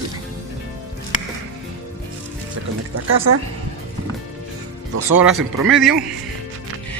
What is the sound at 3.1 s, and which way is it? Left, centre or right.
Speech, right.